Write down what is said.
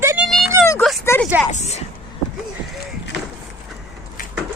Deliliğini göstereceğiz.